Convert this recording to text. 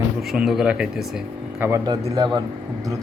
খুব সুন্দর করে খাইতেছে। খাবারটা দিলে আবার খুব দ্রুত।